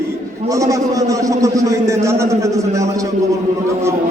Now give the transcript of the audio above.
আল্লাহ পাক সুবহানাহু ওয়া তাআলা সকল শহীদদের জান্নাতুল ফেরদৌসের মেহমান হিসেবে কবুল করুন। আল্লাহুম্মা।